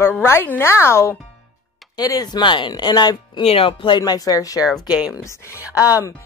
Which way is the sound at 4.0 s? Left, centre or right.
Left.